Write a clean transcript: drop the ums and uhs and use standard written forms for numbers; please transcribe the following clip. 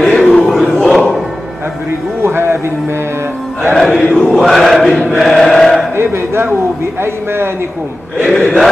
بالقطن. أبردوها بالماء. أبردوها بالماء. ابدأوا بأيمانكم. ابدأوا.